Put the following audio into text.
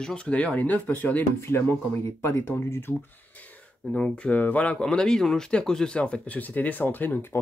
Je pense que d'ailleurs elle est neuve parce que regardez le filament comment il est pas détendu du tout. Donc voilà quoi. À mon avis ils ont le jeté à cause de ça en fait, parce que c'était décentré, donc ils